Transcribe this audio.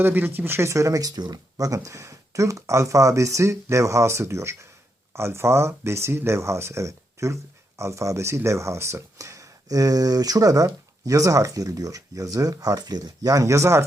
Bir iki bir şey söylemek istiyorum. Bakın, Türk alfabesi levhası diyor. Alfabesi levhası. Evet. Türk alfabesi levhası. Şurada yazı harfleri diyor. Yazı harfleri. Yani yazı harfleri.